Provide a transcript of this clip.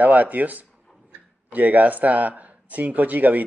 Vatios, llega hasta 5 gigabits.